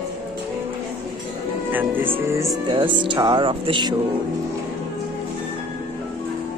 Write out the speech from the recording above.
And this is the star of the show.